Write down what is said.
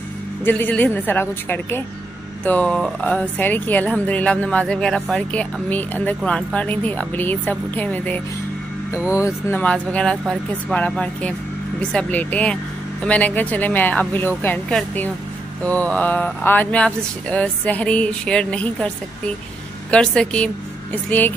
जल्दी जल्दी हमने सारा कुछ करके तो सहरी की अल्हम्दुलिल्लाह। नमाज़ें वगैरह पढ़ के अम्मी अंदर कुरान पढ़ रही थी, अब वलीद सब उठे हुए थे तो वो नमाज़ वगैरह पढ़ के सुपारा पढ़ के भी सब लेटे हैं। तो मैंने कहा चले मैं अब व्लॉग एंड करती हूँ। तो आज मैं आपसे सहरी शेयर नहीं कर सकी इसलिए।